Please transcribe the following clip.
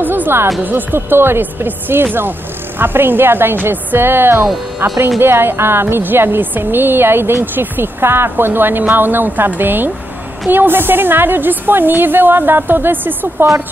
Os lados, os tutores precisam aprender a dar injeção, aprender a medir a glicemia, identificar quando o animal não está bem, e um veterinário disponível a dar todo esse suporte.